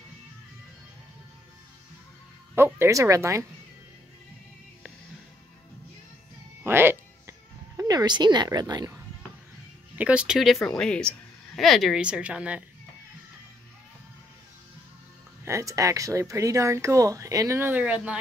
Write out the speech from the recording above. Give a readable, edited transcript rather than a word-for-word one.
Oh, there's a red line. What? I've never seen that red line. It goes two different ways. I gotta do research on that. That's actually pretty darn cool. And another red line.